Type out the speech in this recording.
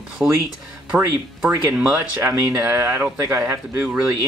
Complete pretty freaking much. I mean, I don't think I have to do really